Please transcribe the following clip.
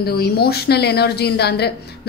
Emotional ಎನರ್ಜಿಯಿಂದ ಅಂದರೆ.